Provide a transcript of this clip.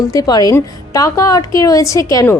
বলতে পারেন টাকা আটকে রয়েছে কেন?